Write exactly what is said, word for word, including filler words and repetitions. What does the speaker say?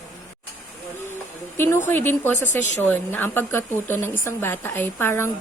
Tinukoy din po sa sesyon na ang pagkatuto ng isang bata ay parang